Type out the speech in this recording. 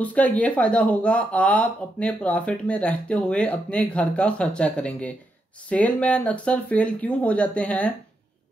उसका ये फ़ायदा होगा, आप अपने प्रॉफिट में रहते हुए अपने घर का खर्चा करेंगे। सेलमैन अक्सर फेल क्यों हो जाते हैं?